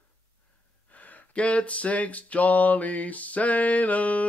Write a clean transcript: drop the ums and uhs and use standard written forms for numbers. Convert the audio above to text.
Get 6 jolly sailors.